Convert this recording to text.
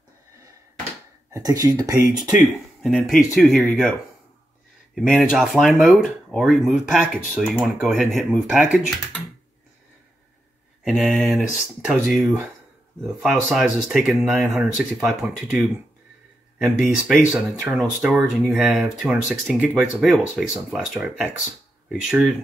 It takes you to page 2. And then page 2, here you go. You manage offline mode or you move package. So you want to go ahead and hit move package. And then it tells you the file size is taking 965.22 MB space on internal storage, and you have 216 gigabytes available space on flash drive X. Are you sure?